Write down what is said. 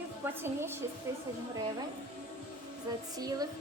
По ціні 6 тисяч гривень за цілих.